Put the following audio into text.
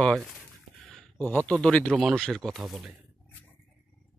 হয় ও হতদরিদ্র মানুষের কথা বলে।